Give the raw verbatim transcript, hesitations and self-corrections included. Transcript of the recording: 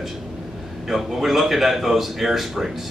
You know, when we're looking at those air springs,